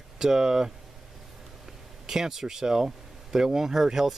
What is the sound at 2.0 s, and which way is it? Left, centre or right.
Speech, centre.